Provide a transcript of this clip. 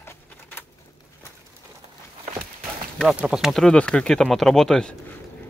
Завтра посмотрю, до скольки там отработаюсь.